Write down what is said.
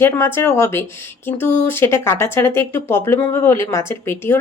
মাছেরও হবে, কিন্তু সেটা কাটা ছাড়াতে একটু প্রবলেম হবে বলে মাছের পেটি।